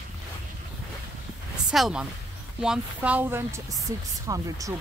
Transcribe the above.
Salmon, 1,600 rubles.